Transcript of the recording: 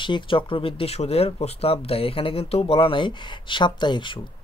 চক্রবৃদ্ধি সুদের প্রস্তাব দেয়। এখানে কিন্তু বলা নাই সাপ্তাহিক সুদ।